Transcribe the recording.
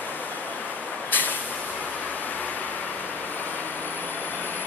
(no speech)